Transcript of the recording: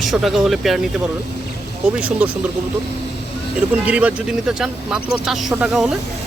400 টাকা হলে পেয়ার নিতে পারবেন। খুবই সুন্দর সুন্দর কবুতর। এরকম গিরিবাজ যদি নিতে চান মাত্র 400 টাকা হলে।